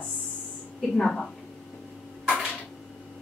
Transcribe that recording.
इतना पार्ट।